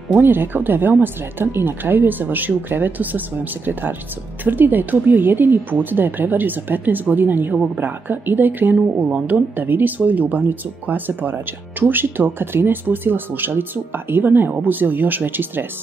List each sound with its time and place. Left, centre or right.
0.1 s speech: right